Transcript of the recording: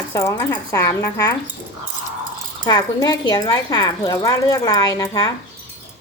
2รหัส3นะคะ ค่ะคุณแม่เขียนไว้ค่ะ เผื่อว่าเลือกลายนะคะ